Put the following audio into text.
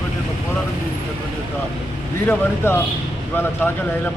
పోరాటం చేసినటువంటి యొక్క వీర వనిత ఇవాళ చాకలి ఐలమ్మ.